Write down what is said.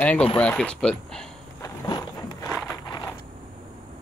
Angle brackets, but